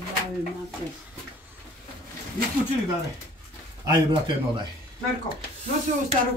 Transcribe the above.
Isključili dare. Ajde, brate, jedno daj. Marko, nosi ovu staru.